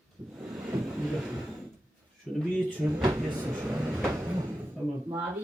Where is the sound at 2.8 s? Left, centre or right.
Right.